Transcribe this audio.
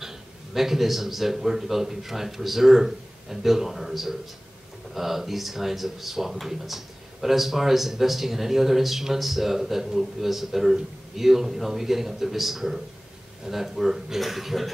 Mechanisms that we're developing to try and preserve and build on our reserves, these kinds of swap agreements. But as far as investing in any other instruments that will give us a better yield, we're getting up the risk curve, and that we have to be careful.